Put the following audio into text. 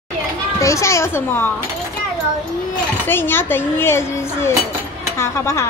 等一下有什么？等一下有音乐。所以你要等音乐是不是？好，好不好？